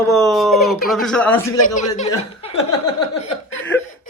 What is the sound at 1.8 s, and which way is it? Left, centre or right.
Speech, left.